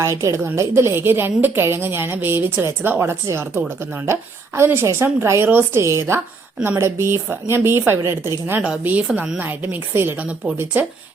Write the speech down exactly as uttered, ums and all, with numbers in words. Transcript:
വഴറ്റിയെടുക്കുന്നുണ്ട്. ഇതിലേക്ക് രണ്ട് കിഴങ്ങ് ഞാൻ വേവിച്ച് വെച്ചത് ഉടച്ച് ചേർത്ത് കൊടുക്കുന്നുണ്ട്. അതിനുശേഷം ഡ്രൈ റോസ്റ്റ് ചെയ്ത നമ്മുടെ ബീഫ്, ഞാൻ ബീഫാണ് ഇവിടെ എടുത്തിരിക്കുന്നത് കേട്ടോ. ബീഫ് നന്നായിട്ട് മിക്സിയിലിട്ടൊന്ന് പൊടിച്ച്.